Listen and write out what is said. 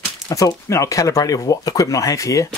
I thought, you know, I'll calibrate it with what equipment I have here.